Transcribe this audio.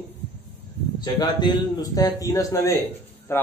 जगातील नुसत्या तीनच नव्हे तर.